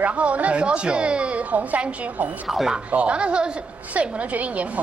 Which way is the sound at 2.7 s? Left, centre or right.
Right.